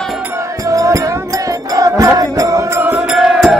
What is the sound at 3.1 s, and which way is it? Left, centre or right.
Music, centre.